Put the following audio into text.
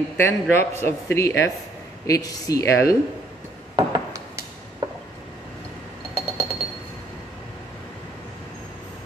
10 drops of 3F HCl.